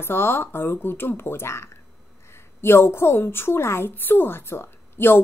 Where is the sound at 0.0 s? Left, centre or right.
Left.